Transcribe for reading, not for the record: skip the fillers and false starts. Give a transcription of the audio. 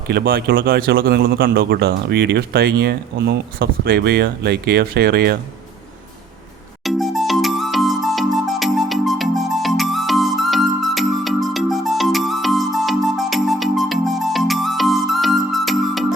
ബാക്കിയുള്ള കാഴ്ചകളൊക്കെ നിങ്ങളൊന്ന് കണ്ടോക്കൂട്ടാ. വീഡിയോ ഇഷ്ടമായി ഒന്ന് സബ്സ്ക്രൈബ് ചെയ്യുക, ലൈക്ക് ചെയ്യുക, ഷെയർ ചെയ്യുക.